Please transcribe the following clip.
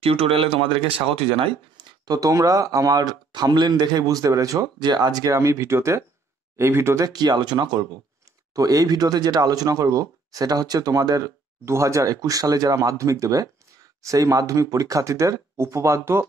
টিউটোরিয়ালে তোমাদেরকে স্বাগত জানাই। তো তোমরা আমার থাম্বনেল দেখেই বুঝতে পেরেছো যে আজকে আমি এই ভিডিওতে কি আলোচনা করব। তো এই ভিডিওতে যেটা আলোচনা করব সেটা হচ্ছে তোমাদের 2021 সালে যারা মাধ্যমিক দেবে সেই মাধ্যমিক পরীক্ষার্থীদের উপপাদ্য।